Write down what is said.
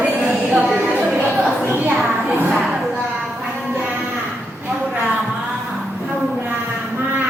ศรียา ปัญญา เข้ารามา เข้ารามา